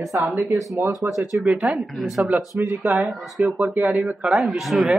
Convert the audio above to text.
सामने के small small statue बैठा है, ये सब लक्ष्मी जी का है। उसके ऊपर के आड़ी में खड़ा है विष्णु है।